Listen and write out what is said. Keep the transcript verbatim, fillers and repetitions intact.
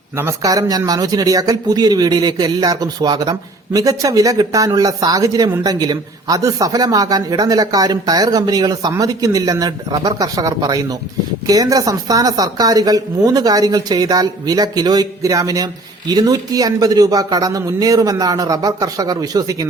നമസ്കാരം, ഞാൻ മനോജ് നെടിയാക്കൽ. പുതിയൊരു വീഡിയോയിലേക്ക് എല്ലാവർക്കും സ്വാഗതം. മികച്ച വില കിട്ടാനുള്ള സാഹചര്യമുണ്ടെങ്കിലും അത് സഫലമാകാൻ ഇടനിലക്കാരും ടയർ കമ്പനികളും സമ്മതിക്കുന്നില്ലെന്ന് റബ്ബർ കർഷകർ പറയുന്നു. കേന്ദ്ര സംസ്ഥാന സർക്കാരുകൾ മൂന്ന് കാര്യങ്ങൾ ചെയ്താൽ വില കിലോഗ്രാമിന് ഇരുന്നൂറ്റി അൻപത് രൂപ കടന്ന് മുന്നേറുമെന്നാണ് റബ്ബർ കർഷകർ വിശ്വസിക്കുന്നത്.